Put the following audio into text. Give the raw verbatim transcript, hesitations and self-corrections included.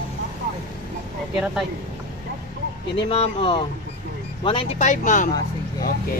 Okay ra tay. Kini ma'am, oh. one ninety-five ma'am. Ah, sige. Okay.